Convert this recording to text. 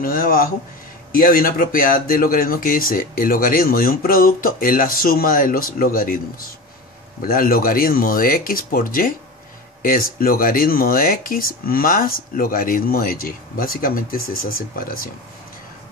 De abajo. Y había una propiedad del logaritmo que dice: el logaritmo de un producto es la suma de los logaritmos, ¿verdad? El logaritmo de x por y es logaritmo de x más logaritmo de y. Básicamente es esa separación.